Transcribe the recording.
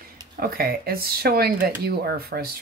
Okay, it's showing that you are frustrated.